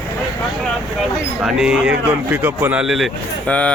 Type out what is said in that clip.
आणि एक दोन पिकअप पण आलेले.